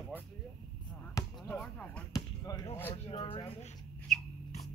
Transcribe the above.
Varsity yet? No, I got varsity. You on varsity already?